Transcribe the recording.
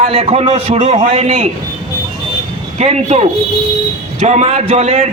এখনো শুরু হয়নি, কিন্তু জমা জলের।